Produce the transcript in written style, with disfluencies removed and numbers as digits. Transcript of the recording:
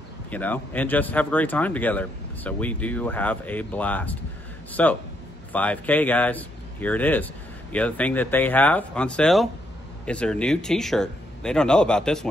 you know, and just have a great time together. So we do have a blast. So 5K, guys, here it is. The other thing that they have on sale is their new t-shirt. They don't know about this one.